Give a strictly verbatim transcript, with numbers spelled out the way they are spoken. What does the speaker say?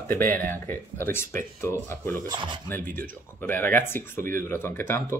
Bene anche rispetto a quello che sono nel videogioco. Vabbè ragazzi, questo video è durato anche tanto.